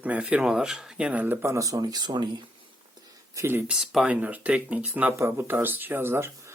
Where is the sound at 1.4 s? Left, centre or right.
Right.